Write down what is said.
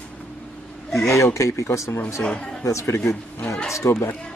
The AOKP custom ROM, so that's pretty good. Alright, let's go back.